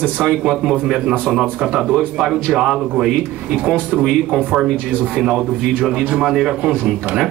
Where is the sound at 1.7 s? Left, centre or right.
Centre.